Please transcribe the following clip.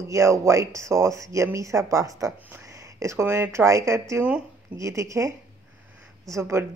गया white sauce yummy सा pasta. इसको मैं ट्राई करती हूँ। ये देखें, ज़बरदस्त।